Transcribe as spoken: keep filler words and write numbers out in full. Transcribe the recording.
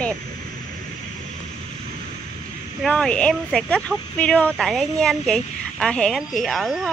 Đẹp. Rồi em sẽ kết thúc video tại đây nha anh chị. À, hẹn anh chị ở.